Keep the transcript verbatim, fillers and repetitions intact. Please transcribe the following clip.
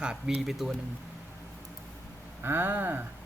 ขาด v ไปตัวหนึ่งอ่า